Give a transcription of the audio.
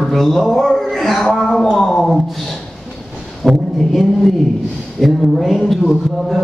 But Lord, how I want. I went to Indy in the rain to a club that